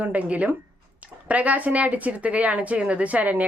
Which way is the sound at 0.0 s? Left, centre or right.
Right.